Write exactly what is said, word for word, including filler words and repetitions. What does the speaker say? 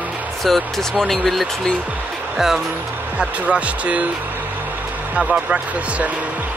So this morning we literally um, had to rush to have our breakfast and.